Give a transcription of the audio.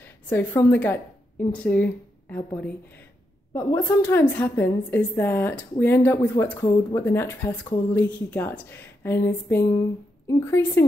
So from the gut into our body. But what sometimes happens is that we end up with what the naturopaths call leaky gut, and it's being increasingly